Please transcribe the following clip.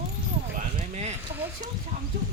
หวานไหมแม่ โอ้โหชุ่มฉ่ำชุ่ม